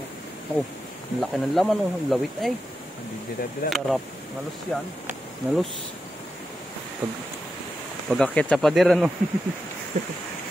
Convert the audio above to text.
Oh, ang laki ng laman oh. Ang lawit ay. Sarap. Malos yan. Nalos. Pag-akyat sa pader ano.